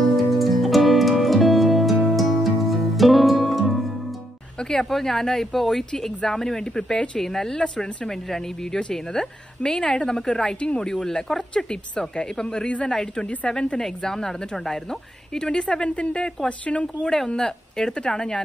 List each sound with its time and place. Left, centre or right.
0.1 s music: centre
4.6 s a woman's voice: centre
16.8 s a woman's voice: centre